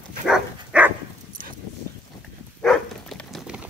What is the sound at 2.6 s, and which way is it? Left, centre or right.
Dog, centre.